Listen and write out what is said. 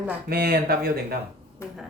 แม่น ต่ำเอี่ยวเต็งต่ำ เต็งห้า